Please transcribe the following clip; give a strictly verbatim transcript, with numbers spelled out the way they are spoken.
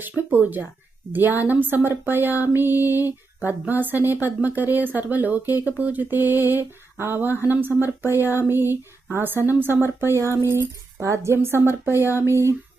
లక్ష్మి పూజ. ధ్యానం సమర్పయామి. పద్మాసనే పద్మకరే సర్వలోకైక పూజితే. ఆవాహనం సమర్పయామి. ఆసనం సమర్పయామి. పాద్యం సమర్పయామి.